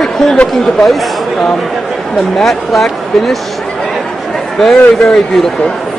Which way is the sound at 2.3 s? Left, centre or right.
Centre.